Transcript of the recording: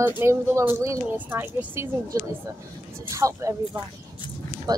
Maybe the Lord was leading me. It's not your season, Jalesa, to help everybody. But